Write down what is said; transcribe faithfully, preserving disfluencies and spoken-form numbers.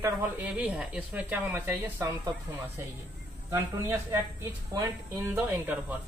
Interval A B है, इसमें क्या होना चाहिए, संतत होना चाहिए, continuous at each point in the interval.